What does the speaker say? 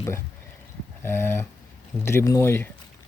Дрібної.